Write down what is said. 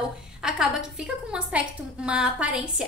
Acaba que fica com um aspecto, uma aparência.